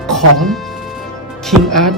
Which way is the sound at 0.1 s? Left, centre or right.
Centre.